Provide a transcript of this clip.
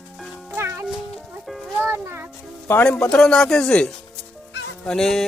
પાણી પથરો નાખે છે અને.